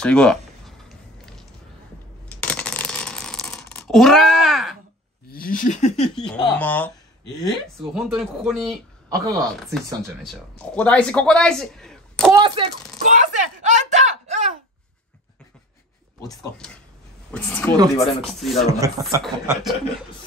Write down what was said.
じゃあ行こう。おらー。ほんま。え、すごい、本当にここに赤がついてたんじゃないじゃん。ここ大事、ここ大事。壊せ、壊せ、あった。落ち着こう。落ち着こうって言われるのきついだろうな。